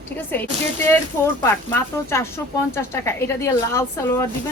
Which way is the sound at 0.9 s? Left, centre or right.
Centre.